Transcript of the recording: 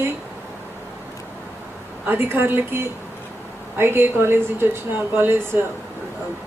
అధికారులకి, ITI college నుంచి వచ్చిన కాలేజ్.